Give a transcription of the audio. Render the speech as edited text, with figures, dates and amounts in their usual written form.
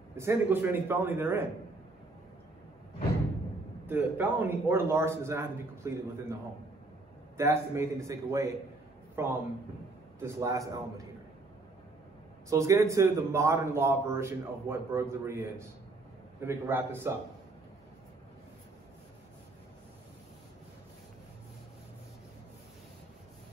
The same thing goes for any felony they're in. The felony or the larceny does not have to be completed within the home. That's the main thing to take away from this last element here. So let's get into the modern law version of what burglary is. Then we can wrap this up.